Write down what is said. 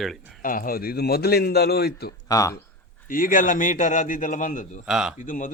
ಹೇಳಿ. ಹೌದು, ಇದು ಮೊದಲಿಂದಲೂ ಇತ್ತು. ಈಗೆಲ್ಲ ಮೀಟರ್ ಅದು ಇದೆಲ್ಲ ಬಂದದ್ದು. ಇದು ಮೊದಲು.